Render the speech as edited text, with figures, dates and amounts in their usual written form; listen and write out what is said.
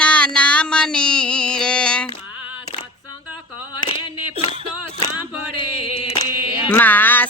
નામની રે. મા સત્સંગ કરે ને ભક્તો સાંભળે રે. મા.